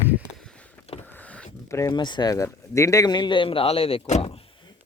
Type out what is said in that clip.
ప్రేమసాగర్ దీంట్లో నీళ్ళు ఏం రాలేదు ఎక్కువ.